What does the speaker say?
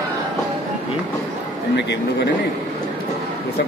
तिमीले घिम्नु गऱ्यो नि।